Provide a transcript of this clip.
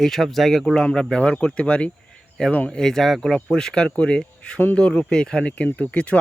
এইসব জায়গাগুলো আমরা ব্যবহার করতে পারি এবং এই জায়গাগুলো পরিষ্কার করে সুন্দর রূপে এখানে কিন্তু কিছু।